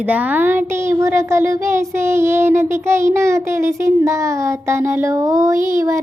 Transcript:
దాటి ఉరకలు వేసే ఏ నదికైనా తెలిసిందా తనలో ఈ.